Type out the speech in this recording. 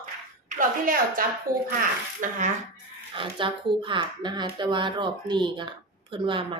รอบที่แล้วจับคู่ผาดนะคะ จับคู่ผาดนะคะ แต่ว่ารอบนี้ก็เพิ่นว่า